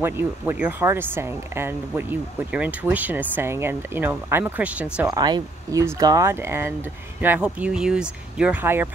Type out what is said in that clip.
What your heart is saying and what your intuition is saying. And I'm a Christian, so I use God, and I hope you use your higher